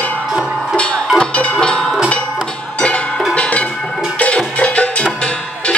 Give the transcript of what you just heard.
(no speech)